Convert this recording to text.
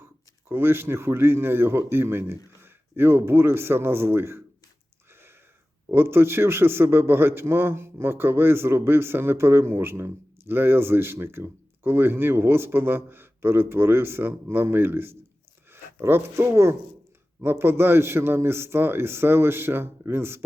колишні хуління його імені і обурився на злих. Оточивши себе багатьма, Макавей зробився непереможним для язичників, коли гнів Господа перетворився на милість. Раптово нападаючи на міста і селища, він